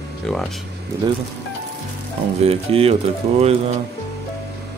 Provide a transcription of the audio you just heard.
Eu acho, beleza? Vamos ver aqui outra coisa.